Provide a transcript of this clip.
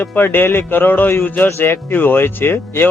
પર ડેલી કરોડો users active હોય છે. એ.